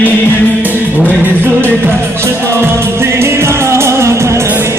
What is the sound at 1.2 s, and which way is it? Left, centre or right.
Music, right.